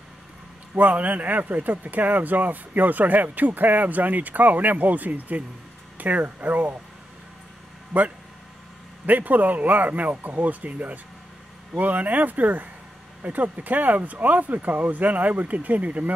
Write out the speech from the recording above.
Well, and then after I took the calves off, you know, so I'd have two calves on each cow, and them Holsteins didn't care at all. But they put out a lot of milk, a Holstein does. Well, and after I took the calves off the cows, then I would continue to milk.